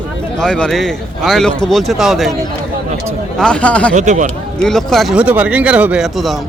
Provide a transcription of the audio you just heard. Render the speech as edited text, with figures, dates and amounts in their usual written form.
ভাই বারে 2.5 লক্ষ বলছে, তাও দেয়নি। আচ্ছা, হতে পারে। 2 লক্ষ 80 হতে পারে, কেন হবে এত দাম?